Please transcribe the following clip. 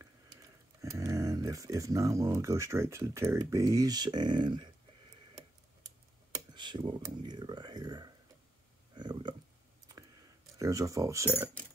And if not, we'll go straight to the Terry B's and let's see what we're going to get right here. There we go. There's our false set.